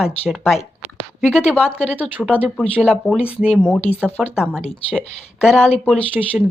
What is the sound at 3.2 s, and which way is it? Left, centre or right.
Speech, right.